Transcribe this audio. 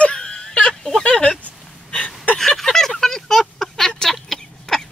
What? I don't know what I'm talking about.